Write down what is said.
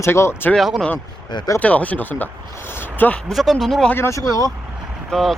제외하고는 백업재가 훨씬 좋습니다. 자, 무조건 눈으로 확인하시고요. 자,